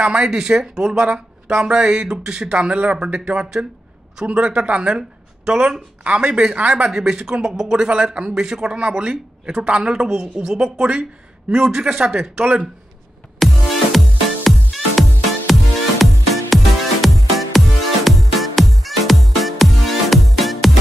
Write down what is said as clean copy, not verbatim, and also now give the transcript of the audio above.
আমায় দিছে টোল ভাড়া। তো আমরা এই ঢুকতেছি টানেলের, আপনারা দেখতে পাচ্ছেন সুন্দর একটা টানেল। চলুন আমি আয় বাজি বেশিক্ষণ বকবক করে ফেলাই, আমি বেশি কথা না বলি, একটু টানেলটা উপভোগ করি মিউজিকের সাথে, চলেন।